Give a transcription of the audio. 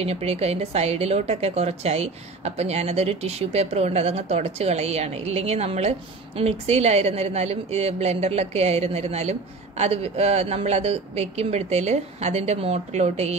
കഴിഞ്ഞപ്പോഴേക്കും അതിന്റെ സൈഡിലോട്ടൊക്കെ കുറച്ചായി. അപ്പം ഞാനതൊരു ടിഷ്യൂ പേപ്പർ കൊണ്ട് അതങ്ങ് തുടച്ച് കളയുകയാണ്. ഇല്ലെങ്കിൽ നമ്മൾ മിക്സിയിലായിരുന്നിരുന്നാലും ബ്ലെൻഡറിലൊക്കെ ആയിരുന്നിരുന്നാലും അത് നമ്മളത് വെക്കുമ്പോഴത്തേൽ അതിന്റെ മോട്ടറിലോട്ട് ഈ